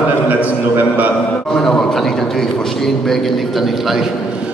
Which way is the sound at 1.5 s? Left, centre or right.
Centre.